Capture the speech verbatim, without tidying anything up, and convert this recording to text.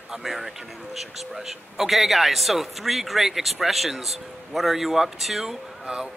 American English expression. Okay guys, so three great expressions. What are you up to? Uh,